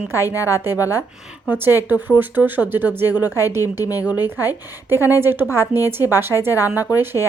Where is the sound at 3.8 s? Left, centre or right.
Left.